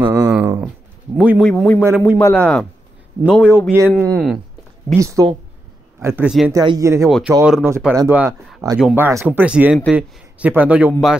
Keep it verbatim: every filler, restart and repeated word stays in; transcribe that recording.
No, no, no. Muy, muy, muy mala, muy mala. No veo bien visto al presidente ahí en ese bochorno, separando a, a John Vázquez, un presidente separando a John Vázquez.